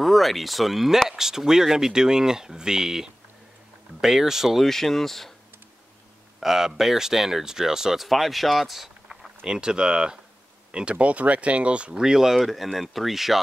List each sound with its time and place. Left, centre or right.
0.0 s speech: centre
6.4 s speech: centre